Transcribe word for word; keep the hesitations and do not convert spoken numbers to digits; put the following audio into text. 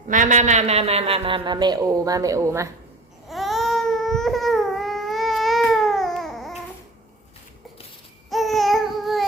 มามามามามามามามาเมโอมาเมโอมา